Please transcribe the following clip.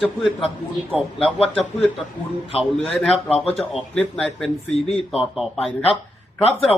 พืชตระกูลกก และวัชพืชตระกูลเถาเลื้อยนะครับ เราก็จะออกคลิปในเป็นซีรีส์ต่อๆไปนะครับ ครับสำหรับ